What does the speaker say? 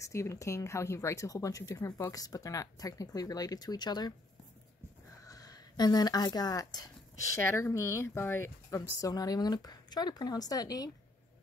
Stephen King, how he writes a whole bunch of different books, but they're not technically related to each other. And then I got Shatter Me by, I'm so not even going to try to pronounce that name.